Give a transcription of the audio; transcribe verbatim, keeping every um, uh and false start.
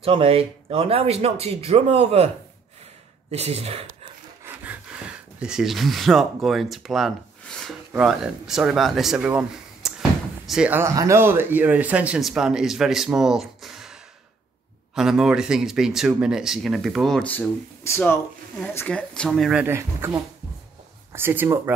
Tommy. Oh, now he's knocked his drum over. This is... This is not going to plan. Right then. Sorry about this, everyone. See, I, I know that your attention span is very small. And I'm already thinking it's been two minutes. You're gonna be bored soon. So, let's get Tommy ready. Come on. Sit him up right.